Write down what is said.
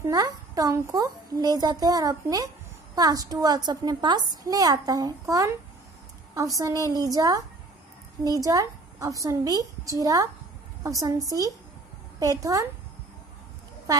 अपना टंग को ले जाते हैं और अपने पास, टुवर्ड्स अपने पास ले आता है। कौन? Option A lizard, option B giraffe, option C python.